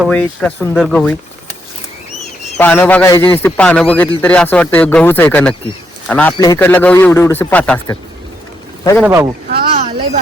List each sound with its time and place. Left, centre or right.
0.0 s a man's voice: centre
2.6 s a man's voice: centre
9.0 s a man's voice: centre
9.5 s a sound: right